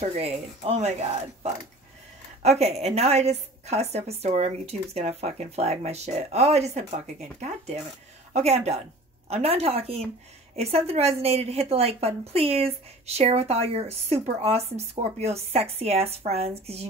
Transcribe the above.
Retrograde. Oh my God, fuck. Okay, and now I just cussed up a storm. YouTube's gonna fucking flag my shit. Oh, I just said fuck again. God damn it. Okay, I'm done. I'm done talking. If something resonated, hit the like button, please. Share with all your super awesome Scorpio sexy ass friends, because you